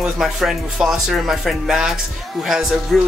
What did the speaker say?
With my friend Mufassar and my friend Max, who has a really